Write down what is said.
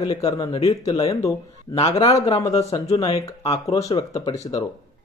ಅಗಲೀಕರಣ ನಡೆಯುತ್ತಿಲ್ಲ ಎಂದು ನಾಗರಾಳ್ ಗ್ರಾಮದ ಸಂಜು ನಾಯಕ್ ಆಕ್ರೋಶ ವ್ಯಕ್ತಪಡಿಸಿದರು.